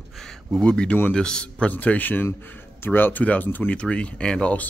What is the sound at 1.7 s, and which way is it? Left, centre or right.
Speech, left.